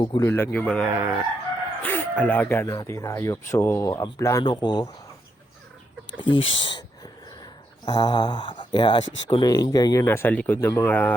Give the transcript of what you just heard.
Gugulo lang yung mga alaga nating hayop. So, ang plano ko is i-assist ko na yung ganyan nasa likod ng mga